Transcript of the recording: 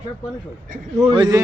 ওই যে।